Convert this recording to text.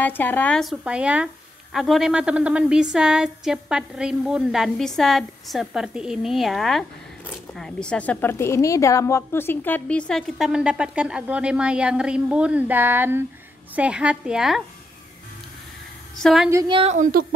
Cara supaya aglonema teman-teman bisa cepat rimbun dan bisa seperti ini ya. Nah, bisa seperti ini dalam waktu singkat bisa kita mendapatkan aglonema yang rimbun dan sehat ya. Selanjutnya untuk